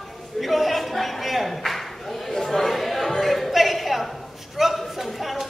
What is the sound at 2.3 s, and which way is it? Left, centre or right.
Chatter, centre.